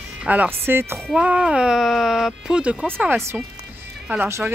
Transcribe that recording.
Alors, c'est trois pots de conservation. Alors, je vais